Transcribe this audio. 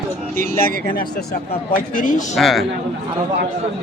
3 লাখ এখানে আসতেছে আপনার 35। হ্যাঁ।